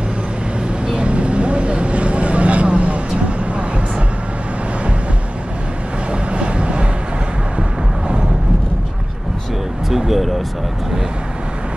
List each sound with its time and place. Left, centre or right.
0.9 s vehicle: right
6.3 s vehicle: right
9.8 s vehicle: centre